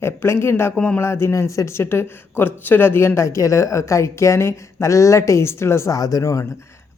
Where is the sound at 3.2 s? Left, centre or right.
Left.